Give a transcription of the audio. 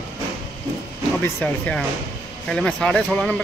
अब इस साइड से आया हूँ। पहले मैं 16.5 नंबर।